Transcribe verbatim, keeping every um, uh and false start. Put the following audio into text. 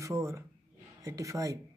Four, eighty five.